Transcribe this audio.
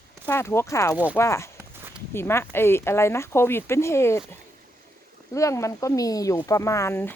พาดหัวข่าวบอกว่า หิมะไออะไรนะโควิดเป็นเหตุ เรื่องมันก็มีอยู่ประมาณ